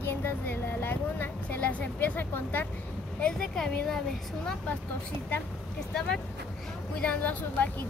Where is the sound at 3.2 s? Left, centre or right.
Left.